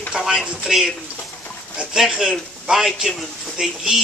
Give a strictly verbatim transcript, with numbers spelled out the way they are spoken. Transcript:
אליין די טרערן, וועט זיכער בייקומען פאר דעם איד.